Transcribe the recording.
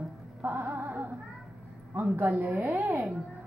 Ah. Ang galing.